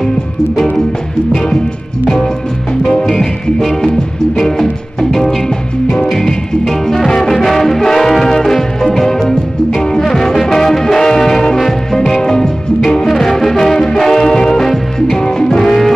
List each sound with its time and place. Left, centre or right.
3.1 s music: centre
6.6 s music: centre
13.0 s music: centre